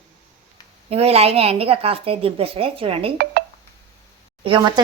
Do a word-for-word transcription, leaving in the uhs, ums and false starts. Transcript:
ఇగో ఇలా అయినాయండి. ఇక కాస్త దింపేస్తాడే చూడండి. ఇక మొత్తం.